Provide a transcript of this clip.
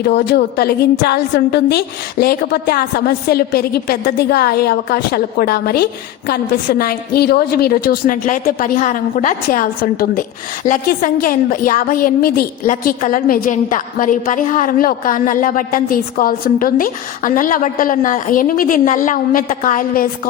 రోజు తొలగించాల్సి ఉంటుంది. లేకపోతే ఆ సమస్యలు పెరిగి పెద్దదిగా అయ్యే అవకాశాలు కూడా మరి కనిపిస్తున్నాయి. ఈ రోజు మీరు చూసినట్లయితే పరిహారం కూడా చేయాల్సి ఉంటుంది. లక్కీ సంఖ్య 58, lucky colour magenta. మరి పరిహారంలో ఒక నల్ల బట్టను తీసుకోవాల్సి ఉంటుంది. ఆ నల్ల బట్టలో 8 నల్ల ఉమ్మెత్త కాయలు వేసుకో.